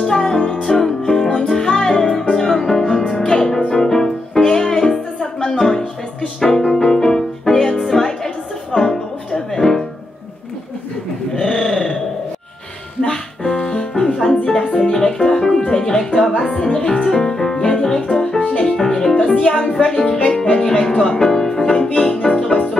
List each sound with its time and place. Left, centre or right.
0.2 s music: centre
3.0 s music: left
11.3 s a sound: centre
13.1 s music: centre
18.0 s music: left